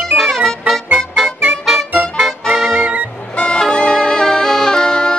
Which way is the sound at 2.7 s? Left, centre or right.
Right.